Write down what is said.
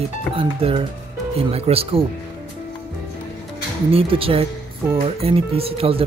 Under a microscope. We need to check for any physical